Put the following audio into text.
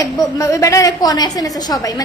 ওই বেটারে কোন SMS সবাই।